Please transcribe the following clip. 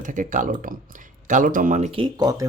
থাকে কালো টম। কালো টম মানে কি? কতে।